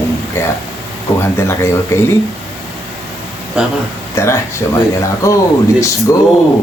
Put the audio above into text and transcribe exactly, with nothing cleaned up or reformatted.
Kaya kung handa na kayo, Kaylee, Tara. tara, samahan niyo na ako. Let's go!